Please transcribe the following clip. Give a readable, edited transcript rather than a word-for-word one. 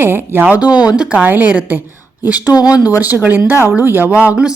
ಯಾವುದೋ ಒಂದು ಕಾಯಿಲೆ ಇರುತ್ತೆ. ಎಷ್ಟೋ ಒಂದು ವರ್ಷಗಳಿಂದ ಅವಳು ಯಾವಾಗಲೂ.